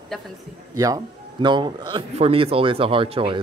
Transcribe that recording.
Definitely. Yeah? No, for me it's always a hard choice.